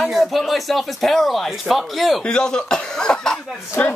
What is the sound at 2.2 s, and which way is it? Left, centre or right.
Speech, centre.